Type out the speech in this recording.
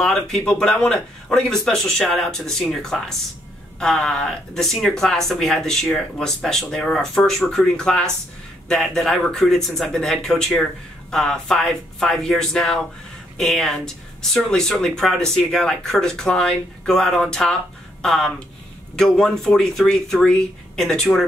Lot of people, but I want to give a special shout out to the senior class. The senior class that we had this year was special. They were our first recruiting class that I recruited since I've been the head coach here 5 years now, and certainly proud to see a guy like Curtis Klein go out on top, go 143.3 in the 200.